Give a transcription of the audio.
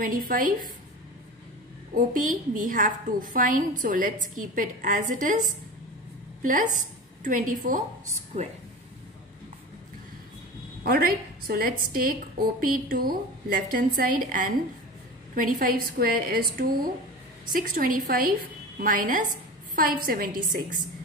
25 OP we have to find, so let's keep it as it is, plus 24 square. Alright, so let's take OP to left hand side and 25 square is 625 minus 576.